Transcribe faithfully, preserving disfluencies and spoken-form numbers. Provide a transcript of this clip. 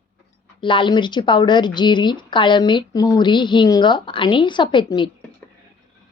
लाल मिरची पावडर, जिरी, काळं मीठ, मोहरी, हिंग आणि सफेद मीठ.